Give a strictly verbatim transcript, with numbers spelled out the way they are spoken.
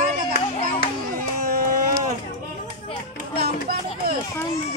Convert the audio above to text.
Gampang.